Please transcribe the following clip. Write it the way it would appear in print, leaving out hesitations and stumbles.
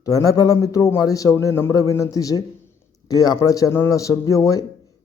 તો એના પહેલાં મિત્રો, મારી સૌને નમ્ર વિનંતી છે કે આપણા ચેનલના સભ્ય હોય.